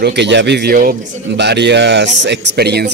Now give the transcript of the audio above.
Que ya vivió varias experiencias.